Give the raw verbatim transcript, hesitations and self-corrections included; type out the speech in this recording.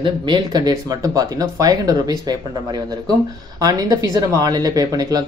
மேல் கேண்டிடேட்ஸ் மட்டும் பார்த்தீங்கன்னா five hundred rupees pay பண்ணுற மாதிரி வந்திருக்கும். அண்ட் இந்த ஃபீஸை நம்ம ஆன்லைனில் பே பண்ணிக்கலாம்.